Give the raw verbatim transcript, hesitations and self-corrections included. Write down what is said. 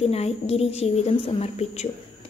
ത്തിനായി ഗിരി ജീവിതം സമർപ്പിച്ചു.